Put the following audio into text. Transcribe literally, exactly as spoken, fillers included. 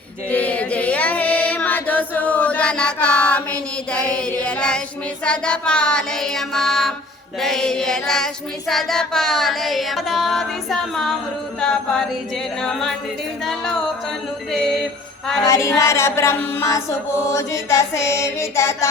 జయ జయ హే మధుసూదన కామిని ధైర్యలక్ష్మి సదపాలయ మాం, ధైర్యలక్ష్మి సదపాలయ. దాది సమావృత పరిజన మండిత లోకనుతే. హరిహర బ్రహ్మ సుపూజిత సేవిత.